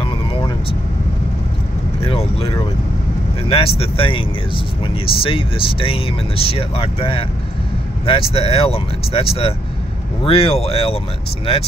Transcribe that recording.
Some of the mornings, it'll literally, and that's the thing is when you see the steam and the shit like that, that's the elements. That's the real elements. And